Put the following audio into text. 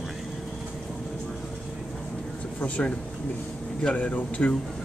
It's frustrating. I mean, you got ahead 0-2.